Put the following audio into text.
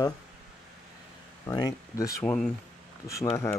Right, this one does not have.